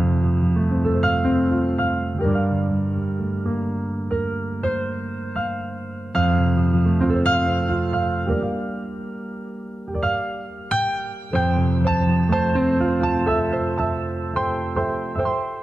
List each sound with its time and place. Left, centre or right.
0.0 s music: centre
0.9 s music: centre
1.8 s music: centre
9.9 s music: centre
11.6 s music: centre
12.3 s music: centre